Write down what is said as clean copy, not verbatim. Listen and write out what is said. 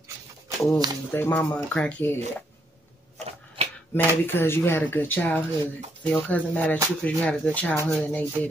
Ooh, they mama a crackhead. Mad because you had a good childhood. So your cousin mad at you because you had a good childhood and they didn't.